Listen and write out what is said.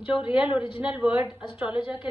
जो real original word astrologer के।